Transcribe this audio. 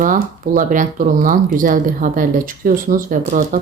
Bu labirent durumdan güzel bir haberle çıkıyorsunuz ve burada.